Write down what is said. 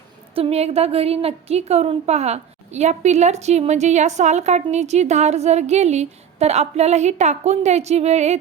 तुम्ही एकदा घरी नक्की करून पहा. या पिलरची म्हणजे या साल काढणीची धार जर गेली तर आपल्याला ही टाकून द्यायची वेळ येते.